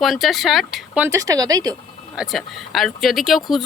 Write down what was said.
50, 60, 50 টাকা, তাই তো? আচ্ছা, আর যদি কেউ খুচরো।